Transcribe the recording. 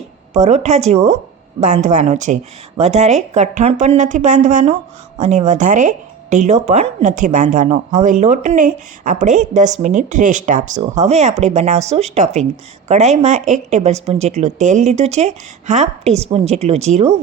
પરોઠા જેવો બાંધવાનો છે. વધારે કઠણ પણ નથી બાંધવાનો અને વધારે ઢીલો પણ નથી બાંધવાનો. હવે લોટને આપણે 10 મિનિટ રેસ્ટ આપશું. હવે આપણે બનાવશું સ્ટફિંગ. કડાઈમાં 1 ટેબલસ્પૂન જેટલું તેલ લીધું છે, હાફ ટીસ્પૂન જેટલું જીરું.